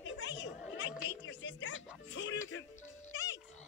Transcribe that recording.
Hey, Ryu, can I date your sister? Thanks!